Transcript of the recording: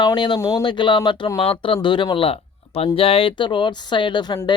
ടൗണിൽ നിന്ന് 3 കിലോമീറ്റർ മാത്രം ദൂരമുള്ള പഞ്ചായത്ത് റോഡ് സൈഡ്.